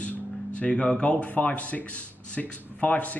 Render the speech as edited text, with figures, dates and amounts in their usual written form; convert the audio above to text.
So you go a gold 5, 6, 6, 5, 6.